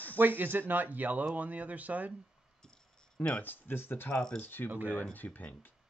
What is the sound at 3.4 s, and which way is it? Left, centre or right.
Speech, left.